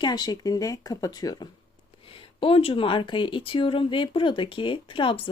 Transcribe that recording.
Üçgen şeklinde kapatıyorum. Boncuğumu arkaya itiyorum ve buradaki trabzan.